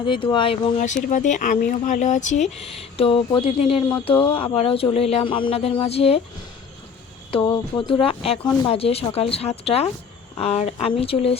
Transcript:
আপনাদের দোয়া এবং আশীর্বাদে আমিও ভালো আছি। তো প্রতিদিনের মতো আবারও চলে এলাম আপনাদের মাঝে। তো বন্ধুরা, এখন বাজে সকাল 7টা আর আমি চলে।